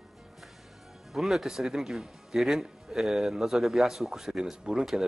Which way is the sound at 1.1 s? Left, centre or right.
Centre.